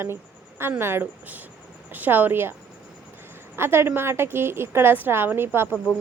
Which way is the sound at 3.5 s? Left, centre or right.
Right.